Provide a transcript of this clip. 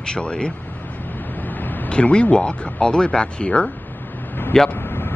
Actually, can we walk all the way back here? Yep.